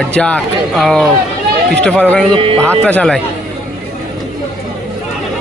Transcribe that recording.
যাক, ও ক্রিস্টোফার ওখানে কিন্তু হাতটা চালায়।